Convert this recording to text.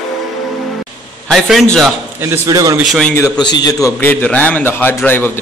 Hi friends, in this video I'm going to be showing you the procedure to upgrade the RAM and the hard drive of the